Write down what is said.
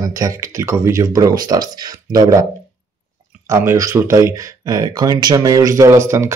Jak tylko wyjdzie w Brawl Stars. Dobra, a my już tutaj kończymy już zaraz ten.